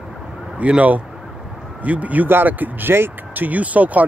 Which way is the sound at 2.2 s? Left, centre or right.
Right.